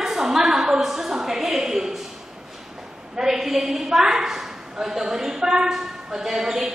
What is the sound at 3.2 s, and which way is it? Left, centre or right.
A woman's voice, centre.